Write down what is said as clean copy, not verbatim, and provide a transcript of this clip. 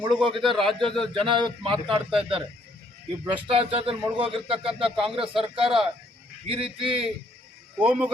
ಮುಳುಗೋಗಿದೆ. ರಾಜ್ಯದ ಜನ ಇವತ್ತು ಮಾತನಾಡ್ತಾ ಇದ್ದಾರೆ. ಈ ಭ್ರಷ್ಟಾಚಾರದಲ್ಲಿ ಮುಳುಗೋಗಿರ್ತಕ್ಕಂಥ ಕಾಂಗ್ರೆಸ್ ಸರ್ಕಾರ ಈ ರೀತಿ ಕೋಮು.